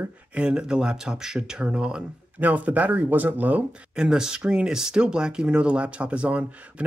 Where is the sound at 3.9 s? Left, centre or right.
Centre.